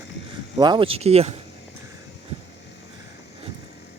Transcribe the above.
Лавочки є.